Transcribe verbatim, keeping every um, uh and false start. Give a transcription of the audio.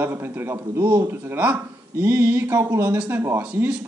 Leva para entregar o produto, sei lá, e ir calculando esse negócio. E isso